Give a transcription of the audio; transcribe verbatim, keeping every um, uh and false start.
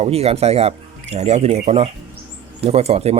วิธีการใส่ครับอ่าเดี๋ยวเอาตัวนี้ออกก่อนเนาะ แล้วค่อยสอดใส่